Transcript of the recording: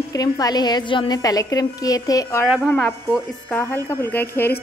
Crimp वाले hairs जो हमने पहले क्रिम्प किए थे, और अब हम आपको इसका हल्का फुल्का एक हेयर।